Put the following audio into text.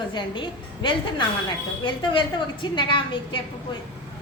అండి వెళ్తున్నాం అన్నట్టు. వెళ్తూ వెళ్తూ ఒక చిన్నగా మీకు చెప్పిపోయి.